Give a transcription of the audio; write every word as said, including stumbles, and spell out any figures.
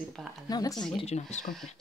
Now next thing I'm going to do now is to come here.